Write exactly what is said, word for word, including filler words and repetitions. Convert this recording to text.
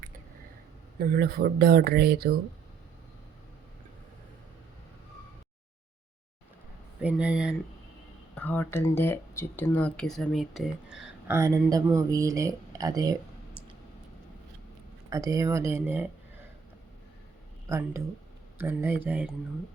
നമ്മൾ food order ചെയ്തു. പിന്നെ ഞാൻ ഹോട്ടലിന്റെ ചുറ്റും നോക്കിയ സമയത്ത് ആനന്ദം മൂവിയിലെ അതേ അതേപോലെ തന്നെ കണ്ടു. നല്ല ഇതായിരുന്നു.